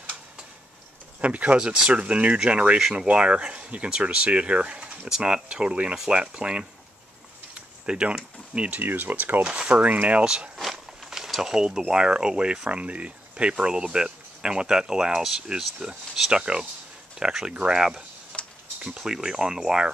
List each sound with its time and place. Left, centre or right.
1.2 s speech: right
1.6 s speech: centre
7.5 s a sound: right
8.5 s speech: right
8.8 s speech: right
9.4 s speech: right
10.2 s speech: centre
10.6 s a sound: centre
11.9 s speech: centre
18.3 s a sound: centre
18.8 s speech: centre